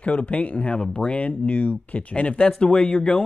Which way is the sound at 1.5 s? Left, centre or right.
Left.